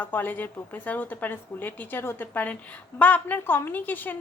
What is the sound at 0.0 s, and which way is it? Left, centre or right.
A woman's voice, left.